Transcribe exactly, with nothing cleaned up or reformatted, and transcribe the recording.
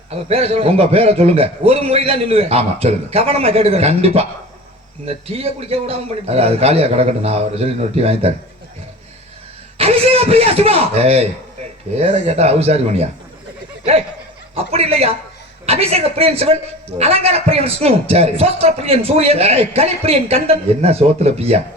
அவ பேரை சொல்லுங்க. உங்க பேரை சொல்லுங்க. ஒரு முறை தான் சொல்லுவேன். ஆமா, சொல்லுங்க. கவனமா கேட்டுக்கிறேன். கண்டிப்பா. இந்த டீயை குடிக்க விடாம பண்ணி. அது அது காலியா கிடக்கட்டும், நான் அவரை சொல்லி இன்னொரு டீ வாங்கி தரேன். அபிஷேக பிரியா சிவா. ஏய், பேரை கேட்டா அவுசாரி மணியா? ஏய், அப்படி இல்லையா? அபிஷேக பிரியன் சிவன், அலங்கார பிரியன் விஷ்ணு, சரி. சோஸ்திர பிரியன் சூரியன், ஏய். கலிப்பிரியன் கந்தன். என்ன சோத்துல பியா?